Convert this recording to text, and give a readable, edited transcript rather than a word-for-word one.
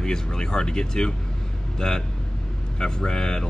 Is really hard to get to, that I've read a